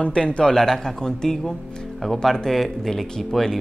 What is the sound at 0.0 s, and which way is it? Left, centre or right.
Speech, left.